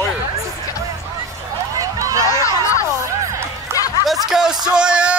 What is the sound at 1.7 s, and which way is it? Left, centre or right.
Run, right.